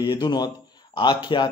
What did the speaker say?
යෙදුනොත් ආඛ්‍යාත.